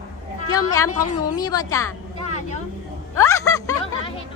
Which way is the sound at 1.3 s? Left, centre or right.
Centre.